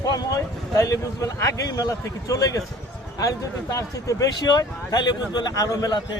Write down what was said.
কম হয় তাহলে বুঝবেন আগেই মেলা থেকে চলে গেছে, আর যদি তার চেয়ে বেশি হয় তাহলে বুঝবেন আরো মেলাতে।